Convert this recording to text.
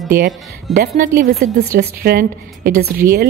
There, definitely visit this restaurant. It is really